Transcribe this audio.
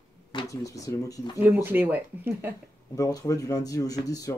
L'optimisme, c'est le mot qui définit. Le mot-clé, ouais. On peut retrouver du lundi au jeudi sur